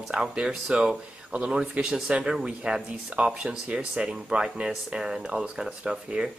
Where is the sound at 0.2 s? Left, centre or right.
Centre.